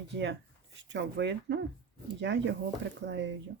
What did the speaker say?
Є, що видно, я його приклеюю.